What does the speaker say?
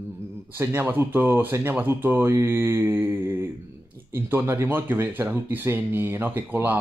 Segnava tutto intorno al rimorchio, c'erano tutti i segni, no, che colava.